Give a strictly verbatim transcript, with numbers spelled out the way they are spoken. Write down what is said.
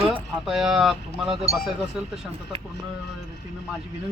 आता या तुम्हाला जर बसायचं असेल तर शांततापूर्ण रीतीनं माझी विनंती.